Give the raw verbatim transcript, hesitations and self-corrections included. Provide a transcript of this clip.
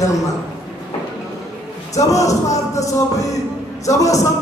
जब स्वार्थ सबै जब।